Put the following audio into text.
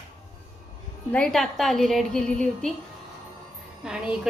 Light आत्ता आली, light गेलेली होती. आणि इकडे.